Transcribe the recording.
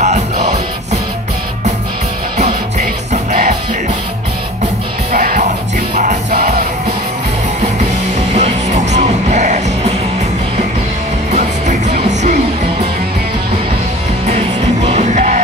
My lungs. I'm gonna take some acid right onto my tongue. Let's smoke some hash. Let's take some shroom. Let's do a